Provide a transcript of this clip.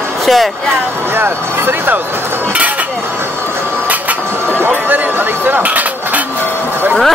Share. Yeah, 3,000. Aleykümselam.